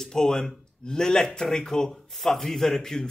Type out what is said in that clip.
Poem, L'elettrico fa vivere più in.